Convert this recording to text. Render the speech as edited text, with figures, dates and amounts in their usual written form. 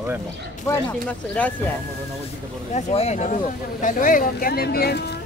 Nos vemos. Bueno. Muchísimas gracias. Gracias. Bueno, hasta luego, que anden bien.